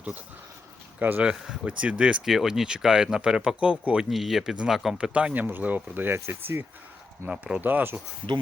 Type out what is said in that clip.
Тут каже, оці диски одні чекають на перепаковку, одні є під знаком питання, можливо, продається ці на продажу. Думаю,